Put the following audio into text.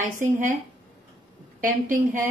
Icing है, tempting है।